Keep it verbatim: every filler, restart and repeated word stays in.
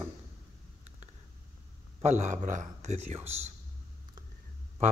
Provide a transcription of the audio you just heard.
Palabra de Dios.